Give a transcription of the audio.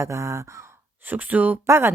쑥쑥 박아.